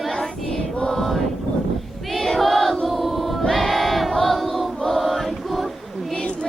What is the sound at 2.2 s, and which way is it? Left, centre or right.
Choir, centre.